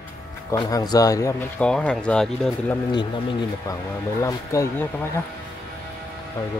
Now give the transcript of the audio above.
Còn hàng rời thì em vẫn có hàng rời đi đơn từ 50.000, 50.000 là khoảng 15 cây nhé các bác nhé. Hàng.